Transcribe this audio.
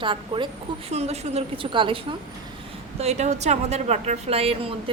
Start করে খুব সুন্দর সুন্দর কিছু কালেকশন। তো এটা হচ্ছে আমাদের বাটারফ্লাইয়ের মধ্যে।